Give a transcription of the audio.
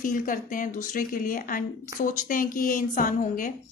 Feel करते हैं दूसरे के लिए एंड सोचते हैं कि ये इंसान होंगे।